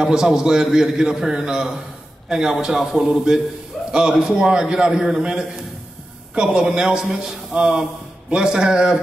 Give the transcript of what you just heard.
I was glad to be able to get up here and hang out with y'all for a little bit. Before I get out of here in a minute, a couple of announcements. Blessed to have